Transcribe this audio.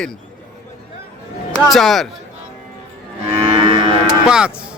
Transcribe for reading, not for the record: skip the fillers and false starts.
4, 5।